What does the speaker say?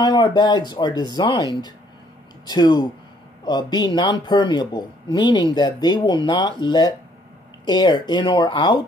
Mylar bags are designed to be nonpermeable, meaning that they will not let air in or out.